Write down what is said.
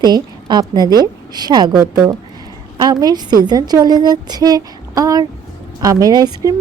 আপনাদের স্বাগত। আমের সিজন চলে যাচ্ছে আর আমের আইসক্রিম।